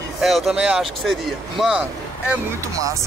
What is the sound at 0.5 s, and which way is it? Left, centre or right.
Speech, centre.